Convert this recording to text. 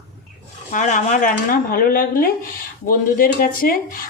আর আমার রান্না ভালো লাগলে বন্ধুদের কাছে।